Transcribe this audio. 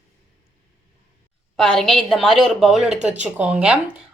பாருங்கள், இந்த மாதிரி ஒரு பவுல் எடுத்து வச்சுக்கோங்க.